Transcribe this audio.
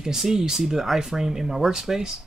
You can see, you see the iframe in my workspace.